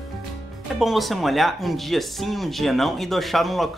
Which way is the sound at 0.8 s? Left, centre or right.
Centre.